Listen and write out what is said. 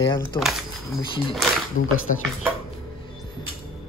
No to musi długo stać już.